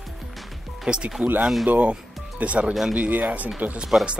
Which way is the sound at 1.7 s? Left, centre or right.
Right.